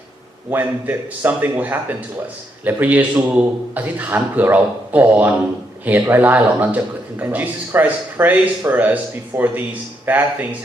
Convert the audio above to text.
When something will happen to us. และพระเยซูอธิษฐานเผื่อเราก่อนเหตุร้ายๆเหล่านั้นจะเกิดขึ้นกับ เรา And Jesus Christ prays for us before these bad things.